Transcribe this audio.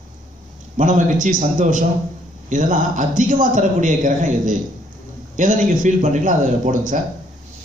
மனமகிழ்ச்சி, சந்தோஷம் இதெல்லாம் அதிகமாக தரக்கூடிய கிரகம் எது? எதை நீங்கள் ஃபீல் பண்ணுறீங்களோ அதை போடுங்க சார்.